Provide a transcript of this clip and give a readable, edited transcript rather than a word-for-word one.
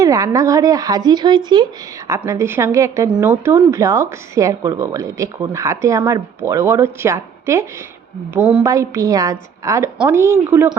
রান্নাঘরে হাজির হয়েছি আপনাদের সঙ্গে একটা নতুন ভ্লগ শেয়ার করব বলে। দেখুন, হাতে আমার বড় বড় চারটে বোম্বাই পেঁয়াজ আর অনেকগুলো।